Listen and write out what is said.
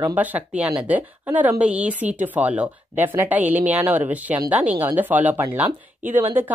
ரொம்ப சக்தியானது, ஆனால் ரொம்ப easy to follow. டெஃபினட்டாக எளிமையான ஒரு விஷயம் தான், நீங்கள் வந்து ஃபாலோ பண்ணலாம். இது வந்து.